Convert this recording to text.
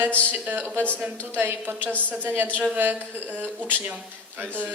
Obecnym tutaj podczas sadzenia drzewek uczniom.